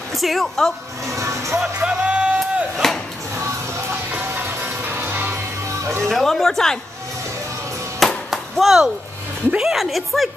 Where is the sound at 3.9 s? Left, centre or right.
Right.